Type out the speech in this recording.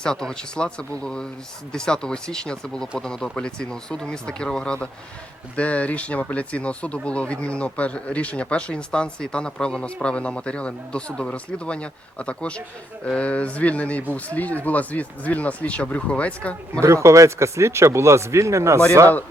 10 числа це було, 10 січня це було подано до апеляційного суду міста Кіровограда, де рішенням апеляційного суду було відмінено рішення першої інстанції та направлено справи на матеріали до судового розслідування, а також була звільнена слідча Брюховецька Марина. Брюховецька слідча була звільнена Марина. за